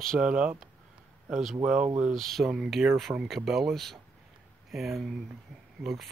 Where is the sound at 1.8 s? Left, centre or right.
Centre.